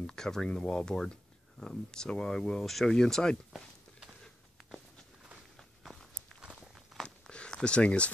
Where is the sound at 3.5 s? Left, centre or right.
Centre.